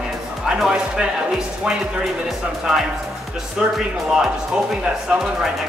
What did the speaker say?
Is. I know I spent at least 20 to 30 minutes sometimes just slurping a lot, just hoping that someone right next